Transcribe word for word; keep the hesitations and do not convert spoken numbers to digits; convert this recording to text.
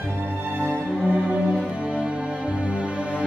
(no speech)